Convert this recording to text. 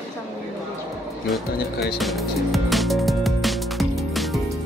Lo tanya Kaesang aja.